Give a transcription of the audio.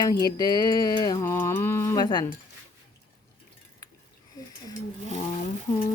วเห็ดเด้อหอมว่าสั่น หอมหอ